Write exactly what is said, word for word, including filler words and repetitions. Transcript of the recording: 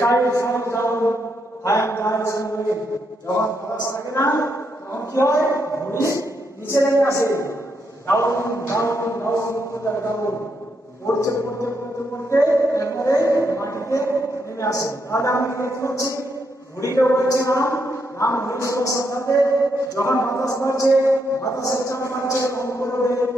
Kite falls down when there is no wind. যখন বাতাস থাকে না তখন কি হয়? ঘুড়ি নিচে নেমে আসে। Down, down, down to the ground. পড়ছে, পড়তে পড়তে পড়তে একবারে মাটিতে নেমে আসে। তাহলে আমি কি দেখতে পাচ্ছি? ঘুড়িটা উড়াচ্ছে রাম। রাম ঘুড়ি ওড়ার সাথে সাথে যখন বাতাস বাড়ছে, বাতাসের চাপ বাড়ছে, তখন উপরে ওঠে।